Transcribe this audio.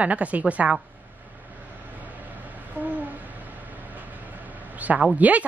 Là nó cà xì qua xào. Xạo dễ.